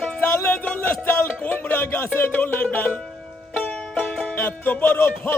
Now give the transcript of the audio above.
চালে জ্বলে চাল কুমড়া, গাছে জ্বলে বেল, এত বড় ফল।